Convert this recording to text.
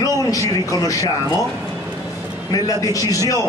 Non ci riconosciamo nella decisione.